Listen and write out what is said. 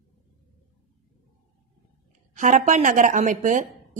ஹரப்பா நகர அமைப்பு.